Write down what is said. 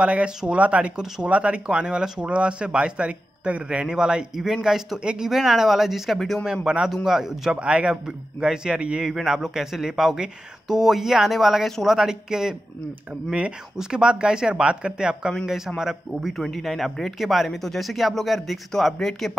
वाला है 16 तारीख को, तो 16 तारीख को आने वाला, 16 से 22 तारीख तक रहने वाला है इवेंट गाइस। तो एक इवेंट आने वाला है जिसका वीडियो मैं बना दूंगा जब आएगा गाइस यार ये इवेंट आप लोग कैसे ले पाओगे। तो ये आने वाला है 16 तारीख के में। उसके बाद गाइस यार बात करते हैं अपकमिंग गाइस हमारा OB29 update के बारे में। तो जैसे कि आप लोग यार देख सकते हो अपडेट के